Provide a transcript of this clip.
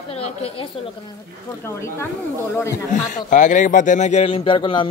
Pero es que eso es lo que me... Porque ahorita ando un dolor en la pata. Ah, ¿cree que Paterna quiere limpiar con la